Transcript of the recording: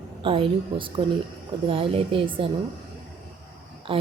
Oil పోసుకొని కొద్దిగా oil అయితే వేసాను.